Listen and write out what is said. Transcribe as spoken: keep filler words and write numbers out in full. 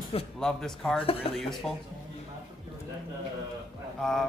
Love this card, really useful. Uh,